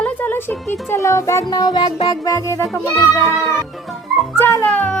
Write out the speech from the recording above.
চলো চলো শিগগির চলো, ব্যাগ নাও, bag bag bag, এ দেখো আমাদের ব্যাগ, চলো।